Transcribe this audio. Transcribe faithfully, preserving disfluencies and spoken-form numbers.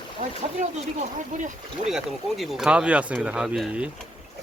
아, 갑이라도 이거 아 머리야. 무리 같으면 꽁지 부분. 갑이 왔습니다. 갑이.